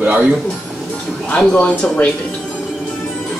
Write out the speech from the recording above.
But are you? I'm going to rape it.